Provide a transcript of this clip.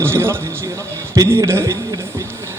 പിന്നീട്.